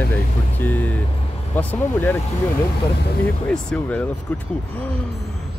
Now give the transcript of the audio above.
Velho, porque passou uma mulher aqui me olhando, parece que ela me reconheceu, velho. Ela ficou tipo...